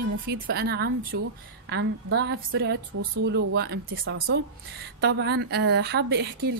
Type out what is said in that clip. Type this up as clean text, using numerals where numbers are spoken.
مفيد، فأنا عم ضاعف سرعة وصوله وامتصاصه. طبعا حابة أحكي.